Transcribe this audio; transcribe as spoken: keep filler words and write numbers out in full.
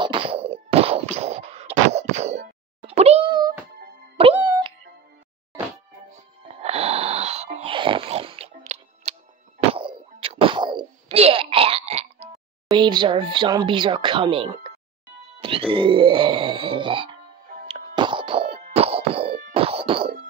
Waves of zombies are coming.